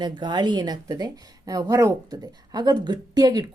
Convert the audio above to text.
ಗಾಳಿ ಏನಾಗ್ತದೆ, ಹೊರ ಹೋಗ್ತದೆ. ಆಗ ಅದು ಗಟ್ಟಿಯಾಗಿ.